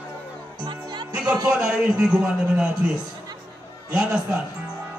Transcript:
Big up to all the real big woman them in our place. You understand?